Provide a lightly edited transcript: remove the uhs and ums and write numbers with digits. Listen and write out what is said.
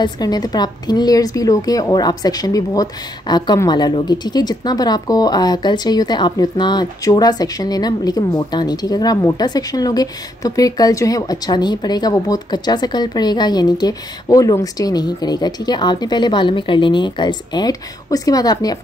करने हैं तो फिर आप थिन लेयर्स भी लोगे और आप सेक्शन भी बहुत कम वाला लोगे, ठीक है। जितना पर आपको कर्ल चाहिए होता है आपने उतना चौड़ा सेक्शन लेना, लेकिन मोटा नहीं, ठीक है। अगर आप मोटा सेक्शन लोगे तो फिर कर्ल जो है वो अच्छा नहीं पड़ेगा, वो बहुत कच्चा सा कर्ल पड़ेगा, यानी कि वो लॉन्ग स्टे नहीं करेगा, ठीक है। आपने पहले बालों में कर लेने हैं कर्ल्स ऐड, उसके बाद आपने।